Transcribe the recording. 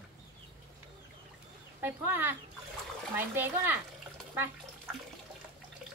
Pais phob ha, maiv ntes koj na. Pais.